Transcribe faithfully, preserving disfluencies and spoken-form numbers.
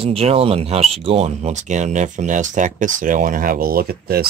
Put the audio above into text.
And gentlemen, how's she going? Once again, I'm Nev from NEV's Tech Bits. Today I want to have a look at this.